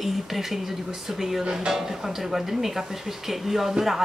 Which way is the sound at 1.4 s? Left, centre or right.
Right.